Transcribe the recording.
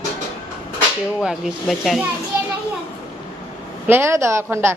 કેવું વાગ્યું છે બચારી. લે દવાખાને.